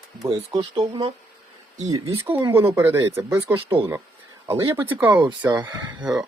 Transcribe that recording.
Безкоштовно. І військовим воно передається безкоштовно. Але я поцікавився,